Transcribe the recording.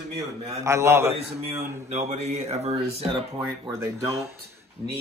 Immune, man. I love it. Nobody's immune. Nobody ever is at a point where they don't need.